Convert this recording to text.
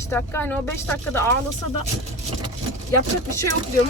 Dakika. Hani o 5 dakikada ağlasa da yapacak bir şey yok diyorum.